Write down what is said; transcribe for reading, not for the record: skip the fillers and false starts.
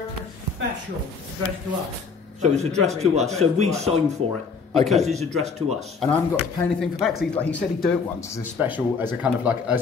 Special addressed to us. So it's addressed to us. So we sign for it because it's addressed to us. And I haven't got to pay anything for that because he said he'd do it once as a special, as a kind of like, as